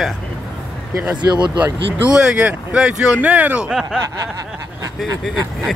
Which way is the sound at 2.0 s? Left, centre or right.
Centre.